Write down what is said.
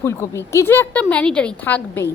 ফুলকপি, কিছু একটা ম্যান্ডেটরি থাকবেই।